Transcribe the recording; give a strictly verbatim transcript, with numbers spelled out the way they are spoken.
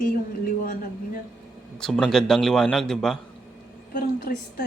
Yung liwanag niya. Sobrang gandang liwanag, di ba? Parang kristal.